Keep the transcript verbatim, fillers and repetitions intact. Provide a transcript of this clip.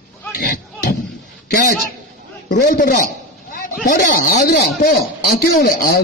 Catch role பண்றா, போடா, ஆதுரா, போ, அகில.